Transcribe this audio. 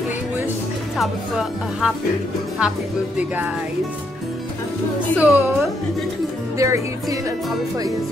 Wish Tabitha a happy, happy birthday, guys. So they're eating and Tabitha is